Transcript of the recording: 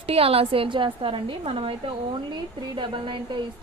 అలా సేల్ చేస్తారండి. మనమైతే ఓన్లీ 399కే.